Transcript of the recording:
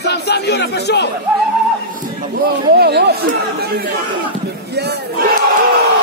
Сам, сам, Юра, пошел!